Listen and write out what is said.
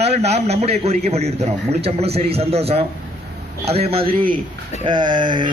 நாம் நம்முடைய கோரிக்கை வலியுறுத்தணும். முழுச்சம்பளம் சரி, சந்தோஷம். அதே மாதிரி.